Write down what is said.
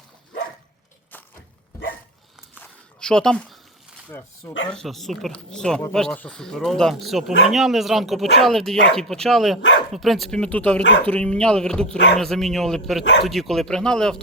Що там? Все, супер. Все, супер. Все, бачите? Робота ваша суперова. Да, все, поміняли, зранку почали, в 9 почали. Ну, в принципі, ми тут в редукторі не міняли, в редукторі ми замінювали перед тоді, коли пригнали авто.